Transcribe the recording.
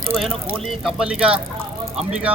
ಏನು ಕೋಲಿ, ಕಬ್ಬಲಿಗ, ಅಂಬಿಗ.